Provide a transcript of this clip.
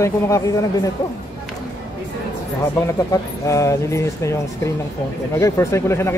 Time ko makakita ng ganito. So, habang nagka-cut, nilinis na yung screen ng phone ko. Okay, first time ko lang siya nakita.